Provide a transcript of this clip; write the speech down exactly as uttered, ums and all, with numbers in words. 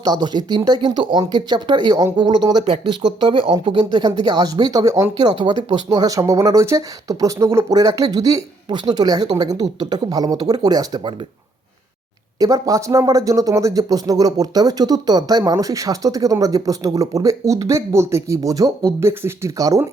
দ্বাদশ, এই তিনটাই কিন্তু অঙ্কের চ্যাপ্টার। এই অঙ্কগুলো তোমাদের প্র্যাকটিস করতে হবে। অঙ্ক কিন্তু এখান থেকে আসবেই, তবে অঙ্কের অথবাতে প্রশ্ন আসার সম্ভাবনা রয়েছে। তো প্রশ্নগুলো পড়ে রাখলে যদি প্রশ্ন চলে আসে, তোমরা কিন্তু উত্তরটা খুব ভালো মতো করে করে আসতে পারবে। এবার পাঁচ নাম্বারের জন্য তোমাদের যে প্রশ্নগুলো পড়তে হবে, চতুর্থ অধ্যায় মানসিক স্বাস্থ্য থেকে তোমরা যে প্রশ্নগুলো পড়বে, উদ্বেগ বলতে কি বোঝো, উদ্বেগ সৃষ্টির কারণ।